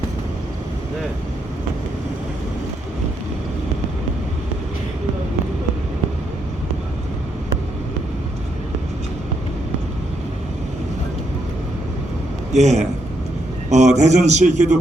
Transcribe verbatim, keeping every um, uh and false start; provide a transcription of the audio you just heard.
네. 예, 어, 대전시 기독.